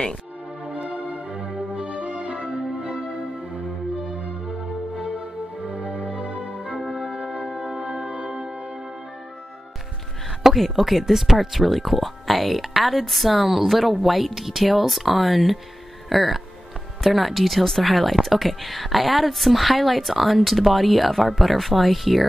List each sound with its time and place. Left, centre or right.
0.7 s music: right
2.5 s music: right
5.7 s music: right
7.5 s music: centre
8.0 s music: right
10.5 s speech: centre